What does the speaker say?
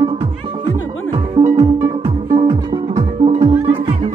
(no speech)